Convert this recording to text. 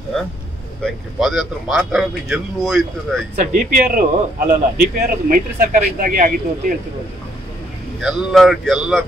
Thank you. ಪಾದಯಾತ್ರೆ ಮಾತಾಡೋದು ಎಲ್ಲಿ ಹೋಯ್ತದೆ? ಸರ್, DPR ಅಲ್ಲಲ್ಲ, DPR ಅದು ಮೈತ್ರಿ ಸರ್ಕಾರ ಇದ್ದಾಗೆ ಆಗಿದ್ದು ಅಂತ ಹೇಳ್ತಿರುವಂತ. ಎಲ್ಲ.